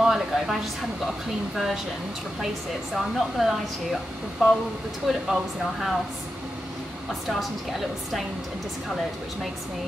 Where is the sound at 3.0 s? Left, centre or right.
Centre.